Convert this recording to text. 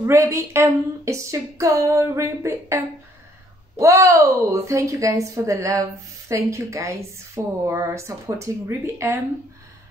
Reby M, it's your girl Reby M. Whoa! Thank you guys for the love. Thank you guys for supporting Reby M.